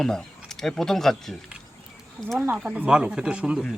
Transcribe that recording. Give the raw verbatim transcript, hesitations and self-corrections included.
না, এই প্রথম খাচ্ছি। ভালো খেতে, সুন্দর।